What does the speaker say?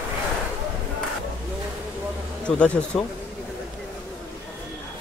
14,600।